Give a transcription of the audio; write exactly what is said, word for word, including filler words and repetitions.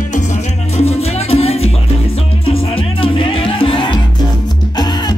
Nazarena, porque soy nazareno, negra.